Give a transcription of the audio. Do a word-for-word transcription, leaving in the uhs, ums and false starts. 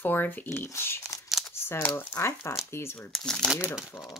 Four of each. So I thought these were beautiful.